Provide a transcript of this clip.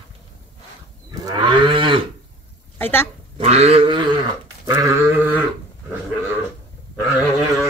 Ahí está.